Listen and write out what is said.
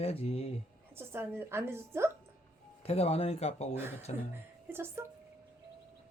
해야지. 해줬어? 안 해줬어? 대답 안 하니까 아빠 오해받잖아. 해줬어?